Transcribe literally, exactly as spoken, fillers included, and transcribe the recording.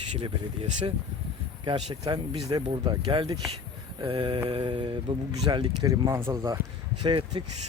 Şile Belediyesi. Gerçekten biz de burada geldik. Ee, bu, bu güzellikleri manzarada seyrettik.